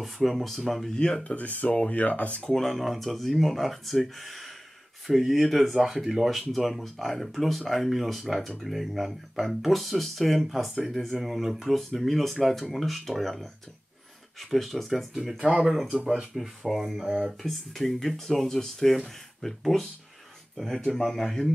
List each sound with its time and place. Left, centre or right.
0.0 s speech: centre
1.2 s speech: left
2.5 s speech: centre
15.5 s speech: right
16.1 s speech: centre